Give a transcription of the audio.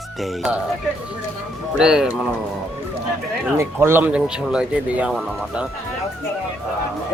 ఇప్పుడే మనం కొల్లం జంక్షన్లో అయితే దిగామన్నమాట.